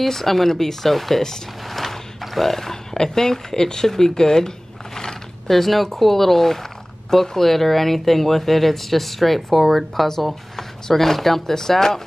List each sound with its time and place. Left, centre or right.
0.0 s speech: centre
5.5 s speech: centre
10.5 s speech: centre